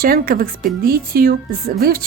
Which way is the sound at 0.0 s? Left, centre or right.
Right.